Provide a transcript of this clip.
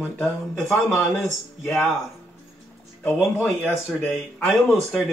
Went down? If I'm honest, yeah. At one point yesterday, I almost started